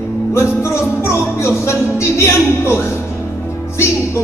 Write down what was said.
Nuestros propios sentimientos sin.